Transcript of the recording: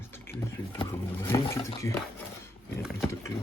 Ось такі ось дуже вони легенькі такі. І ось такий.